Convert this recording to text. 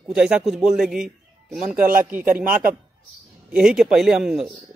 कुछ ऐसा कुछ बोल देगी कि मन करला कि करी माँ का यही के पहले हम।